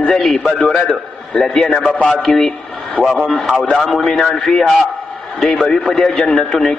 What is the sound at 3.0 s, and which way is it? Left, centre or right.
A man's voice, centre.